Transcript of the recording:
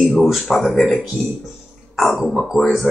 Pode haver aqui alguma coisa.